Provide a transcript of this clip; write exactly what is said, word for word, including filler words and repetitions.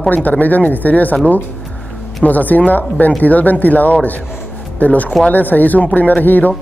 Por intermedio del Ministerio de Salud nos asigna veintidós ventiladores, de los cuales se hizo un primer giro.